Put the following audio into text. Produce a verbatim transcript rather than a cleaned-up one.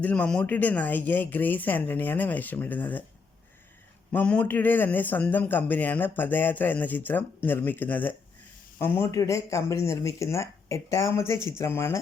ഇതിൽ മമ്മൂട്ടിയുടെ നായികയായി ഗ്രേസ് ആന്റണിയാണ് വേഷമിടുന്നത്. മമ്മൂട്ടിയുടെ തന്നെ സ്വന്തം കമ്പനിയാണ് പദയാത്ര എന്ന ചിത്രം നിർമ്മിക്കുന്നത്. മമ്മൂട്ടിയുടെ കമ്പനി നിർമ്മിക്കുന്ന എട്ടാമത്തെ ചിത്രമാണ്.